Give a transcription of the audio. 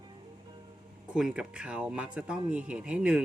คุณกับเขามักจะต้องมีเหตุให้